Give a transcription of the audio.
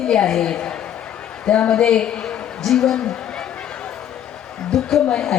आहे, त्यामध्ये जीवन दुःखमय आहे.